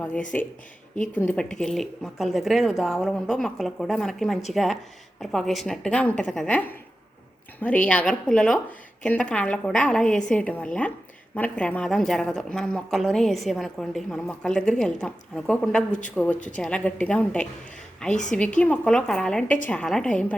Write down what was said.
పొగేసి ఈ కుంది పట్టుకెళ్ళి మొక్కల దగ్గర దోవలు ఉండవు, మొక్కలు కూడా మనకి మంచిగా మరి పొగేసినట్టుగా ఉంటుంది కదా. మరి అగరపుల్లలో కింద కాళ్ళు కూడా అలా వేసేయటం వల్ల మనకు ప్రమాదం జరగదు. మనం మొక్కల్లోనే వేసేమనుకోండి, మనం మొక్కల దగ్గరికి వెళ్తాం, అనుకోకుండా గుచ్చుకోవచ్చు, చాలా గట్టిగా ఉంటాయి. అవి సివికి మొక్కలో కలాలంటే చాలా టైం.